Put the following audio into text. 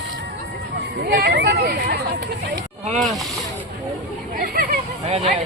হ্যাঁ।